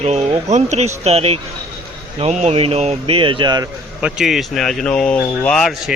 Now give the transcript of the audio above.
29 તારીખ, નવમો મહિનો 2025ને આજનો વાર છે.